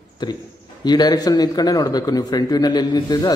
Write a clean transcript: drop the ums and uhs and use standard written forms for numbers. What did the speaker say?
3. ಈ ಡೈರೆಕ್ಷನ್ ನಿಂತ್ಕೊಂಡೇ ನೋಡಬೇಕು ನೀವು. ಫ್ರಂಟ್ ವ್ಯೂನಲ್ಲಿ ಎಲ್ಲಿ ನಿಂತಿದ್ರೆ.